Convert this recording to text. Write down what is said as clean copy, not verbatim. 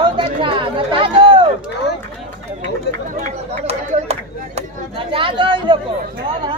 बहुत अच्छा, नचा दो, नचा दो इन लोग को।